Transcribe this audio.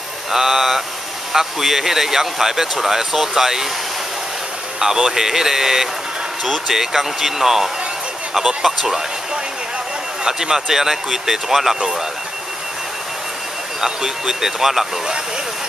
啊，规个彼个阳台欲出来的所在，也无下彼个竹节钢筋吼，也无拔出来。啊，这马这按呢规地总啊落落来啦，啊，规地总啊落落来。